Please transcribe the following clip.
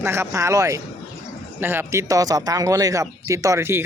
นะครับ500นะครับ ติดต่อสอบถามเขาเลยครับ ติดต่อได้ที่